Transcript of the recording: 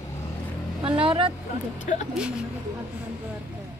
Menurut Menurut aturan keluarga.